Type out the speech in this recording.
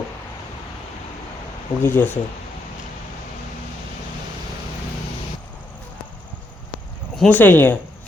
ઉગી જશે. શું છે અહીંયા?